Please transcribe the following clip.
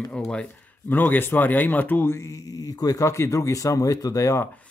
Mnoge stvari, a ima tu i kojekakvi drugi, samo eto da ja.